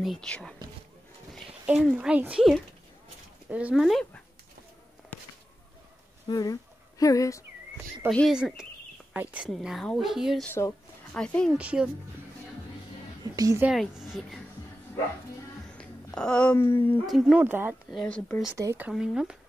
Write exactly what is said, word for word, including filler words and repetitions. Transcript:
Nature. And right here is my neighbor. Here he is. But he isn't right now here, so I think he'll be there. Yeah. Um, ignore that. There's a birthday coming up.